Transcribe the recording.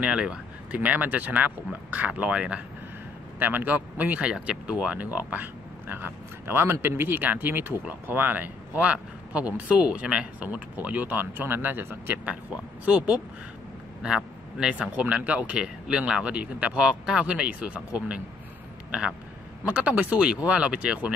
แน่เลยวะถึงแม้มันจะชนะผมแบบขาดลอยเลยนะ แต่มันก็ไม่มีใครอยากเจ็บตัวนึกออกปะนะครับ แต่ว่ามันเป็นวิธีการที่ไม่ถูกหรอกเพราะว่าอะไร เพราะว่าพอผมสู้ใช่ไหมสมมุติผมอายุตอนช่วงนั้นน่าจะสัก7-8 ขวบสู้ปุ๊บ นะครับ ในสังคมนั้นก็โอเค เรื่องราวก็ดีขึ้น แต่พอก้าวขึ้นมาอีกสู่สังคมหนึ่ง นะครับ มันก็ต้องไปสู้อีกเพราะว่าเราไปเจอคน